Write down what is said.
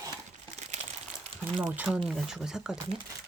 25,000원인가 주고 샀거든요.